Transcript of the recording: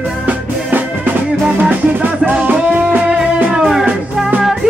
Viva Batch 2004!